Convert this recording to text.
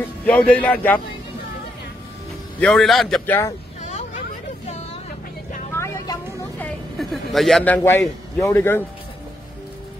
Vô đi lá anh chụp. Vô đi lá anh chụp cho. Tại vì anh đang quay, vô đi cưng.